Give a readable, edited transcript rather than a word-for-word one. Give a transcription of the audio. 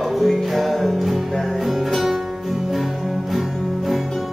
ไว้ข้างใน